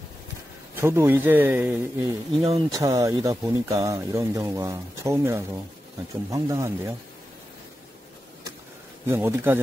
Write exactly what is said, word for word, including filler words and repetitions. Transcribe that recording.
저도 이제 이 년 차이다 보니까 이런 경우가 처음이라서 좀 황당한데요. 이건 어디까지.